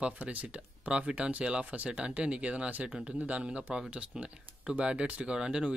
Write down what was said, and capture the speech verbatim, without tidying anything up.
Of receipt, profit on sale of asset అంటే నీకు ఏదైనా అసెట్ ఉంటుంది, దాని మీద ప్రాఫిట్ వస్తుంది. To bad debts recovered అంటే నువ్వు.